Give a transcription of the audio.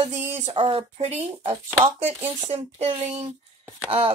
These are pudding, a chocolate instant pudding.